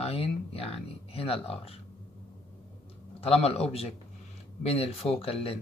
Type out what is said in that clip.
يعني هنا ال R. طالما ال object بين ال focal length.